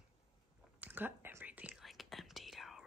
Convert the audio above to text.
Got everything like emptied out.